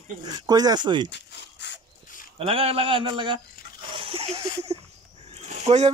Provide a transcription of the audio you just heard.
কই যাস তুই? লাগা, লাগা, না লাগা। কই যাবি?